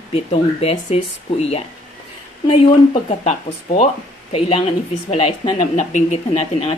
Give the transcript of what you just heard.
7 beses po iyan. Ngayon, pagkatapos po, kailangan i-visualize na, nabanggit na natin ang